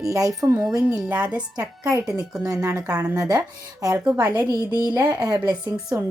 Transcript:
Life moving ഇല്ലാതെ സ്റ്റക്കായിട്ട് നിൽക്കുന്നു എന്നാണ് കാണുന്നത്. അയാൾക്ക് പല രീതിയിൽ ബ്ലെസ്സിങ്സ് ഉണ്ട്.